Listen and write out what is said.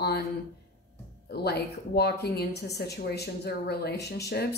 on like walking into situations or relationships.